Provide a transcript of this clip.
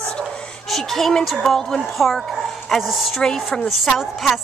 She came into Baldwin Park as a stray from the South.